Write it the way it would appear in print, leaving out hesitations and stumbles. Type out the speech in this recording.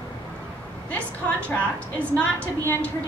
This contract is not to be entered